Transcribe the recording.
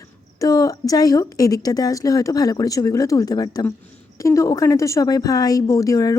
তো যাই হোক, এদিকটাতে আসলে হয়তো ভালো করে ছবিগুলো তুলতে পারতাম, কিন্তু ওখানে তো সবাই ভাই বৌদি ওরা।